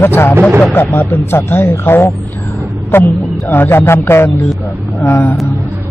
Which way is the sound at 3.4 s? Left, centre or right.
Left.